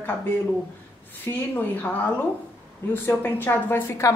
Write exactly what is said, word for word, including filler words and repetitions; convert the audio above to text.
Cabelo fino e ralo, e o seu penteado vai ficar